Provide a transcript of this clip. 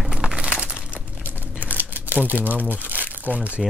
Continuamos con el siguiente.